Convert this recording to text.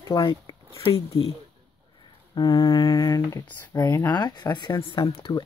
Like 3D, and it's very nice. I sent some to